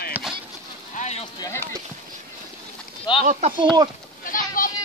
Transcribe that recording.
Näin just ja heti. Lotta puhuu!